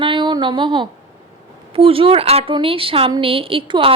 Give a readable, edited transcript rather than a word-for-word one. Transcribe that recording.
নমঃ। পুজোর আটনের সামনে একটু।